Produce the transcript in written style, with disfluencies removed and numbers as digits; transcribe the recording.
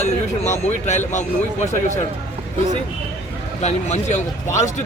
అది చూసి మా మూవీ ట్రైల్, మా మూవీ పోస్టర్ చూశాడు. చూసి దాన్ని మంచి ఒక పాజిటివ్.